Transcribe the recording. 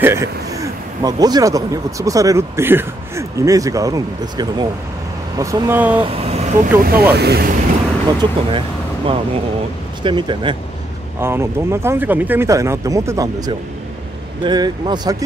まあ、ゴジラとかによく潰されるっていうイメージがあるんですけども、まあ、そんな東京タワーに、まあ、ちょっとね、まあ、来てみてね、どんな感じか見てみたいなって思ってたんですよ。で、まあ、先